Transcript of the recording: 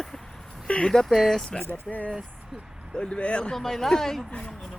Budapest, Budapest. Oliver. Ito my life.